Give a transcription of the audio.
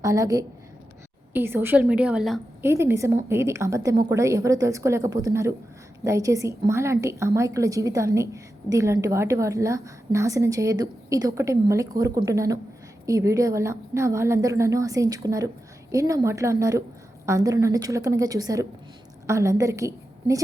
అలాగే ఈ social media వల్ల ఏది నిజమో ఏది అబద్ధమో కూడా ఎవరూ తెలుసుకోలేకపోతున్నారు. దయచేసి మాలాంటి అమాయకుల జీవితాల్ని ఇలాంటి వాటి వల్ల నాశనం చేయొద్దు. ఇదొక్కటే మిమ్మల్ని కోరుకుంటున్నాను. ఈ వీడియో వల్ల నా వాళ్ళందరూ నన్ను ఆశయించుకున్నారు, ఎన్నో మాటలు అన్నారు, అందరూ నన్ను చులకనగా చూశారు. వాళ్ళందరికీ నిజం.